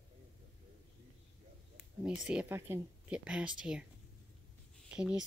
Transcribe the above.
Let me see if I can get past here. Can you